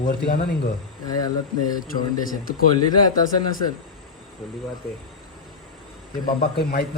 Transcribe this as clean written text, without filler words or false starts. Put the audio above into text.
वरती का ना निघ. काय आलत नाही चोंडेसे तू खोलली रे तसं नसेल. खोली बात आहे. ते बाबा काही माहित.